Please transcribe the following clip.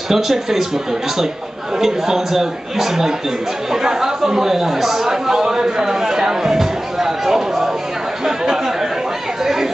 Don't check Facebook though. Just like get your phones out, do some light things. Be really nice.